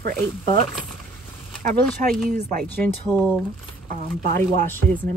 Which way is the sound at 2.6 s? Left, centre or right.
Centre.